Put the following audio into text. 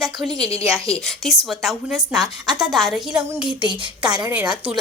दाखवली गेलेली आहे. ती स्वतःहूनच ना आता दारही लावून घेते, कारण आहे ना.